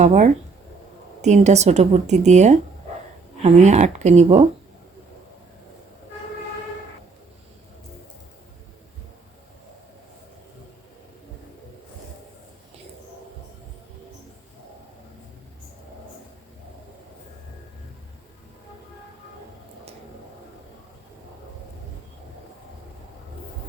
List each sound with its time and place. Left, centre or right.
0.0 s a woman's voice: right